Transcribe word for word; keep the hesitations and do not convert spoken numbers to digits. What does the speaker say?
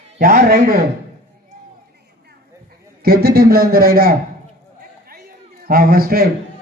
யார் ரைடு? கெத்து டீம்ல இருந்து ரைடா? ஆ, first right.